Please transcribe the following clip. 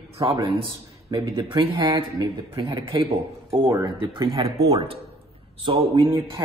Problems, maybe the printhead, maybe the printhead cable, or the printhead board. So we need to